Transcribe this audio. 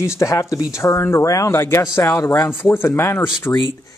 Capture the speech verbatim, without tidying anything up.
Used to have to be turned around, I guess, out around fourth and Manor Street.